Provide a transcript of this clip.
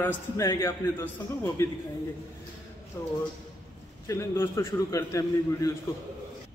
रास्ते में आएगा अपने दोस्तों को वो भी दिखाएंगे। तो चलें दोस्तों, शुरू करते हैं अपनी वीडियोज़ को।